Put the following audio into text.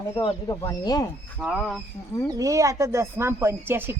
અમે તો હજુ તો ભણીએ. હા. લે, આ તો 10માં 85.